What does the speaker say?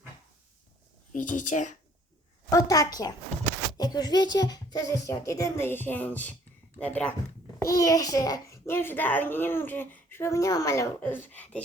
Widzicie? O takie. Jak już wiecie, to jest od 1 do 10. Dobra. I jeszcze, nie wiem, czy przypomniałam, ale w tej